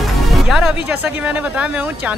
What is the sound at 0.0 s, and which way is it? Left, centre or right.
Speech, centre.